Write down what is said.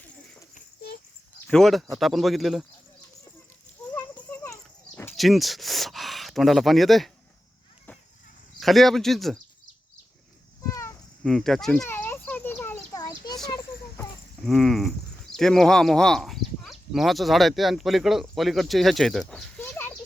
हे वड आता आपण बघितलेलं चिंच. तोंडाला पाणी येत आहे. खाली आहे आपण चिंच. त्या चिंच. ते मोहाचं झाड आहे ते आणि पलीकडचे ह्याचे आहेत.